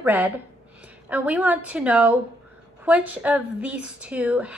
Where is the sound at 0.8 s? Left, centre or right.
Centre.